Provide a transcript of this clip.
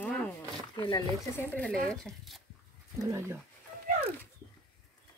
Que la leche siempre se le echa. No lo yo.